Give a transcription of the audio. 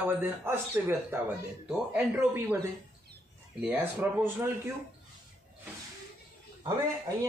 વધે, અસ્તવ્યસ્તતા વધે તો એન્ટ્રોપી વધે, એટલે એસ પ્રપોર્શનલ ક્યુ. હવે અહીંયા.